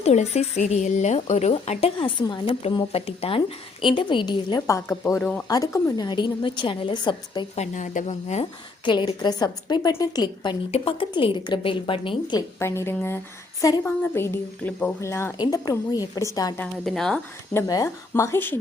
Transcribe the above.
துளசி சீரியலில் ஒரு அட்டகாசமான ப்ரொமோ பற்றி தான் இந்த வீடியோவில் பார்க்க போகிறோம். அதுக்கு முன்னாடி நம்ம சேனலை சப்ஸ்கிரைப் பண்ணாதவங்க கீழே இருக்கிற சப்ஸ்கிரைப் பட்டனை கிளிக் பண்ணிவிட்டு பக்கத்தில் இருக்கிற பெல் பட்டனையும் கிளிக் பண்ணிடுங்க. சரி வாங்க வீடியோக்குள்ளே போகலாம். இந்த ப்ரொமோ எப்படி ஸ்டார்ட் ஆகுதுன்னா, நம்ம மகேஷ்.